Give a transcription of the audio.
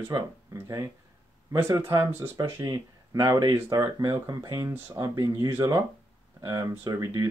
As well. Okay, most of the times, especially nowadays, direct mail campaigns are being used a lot. So we do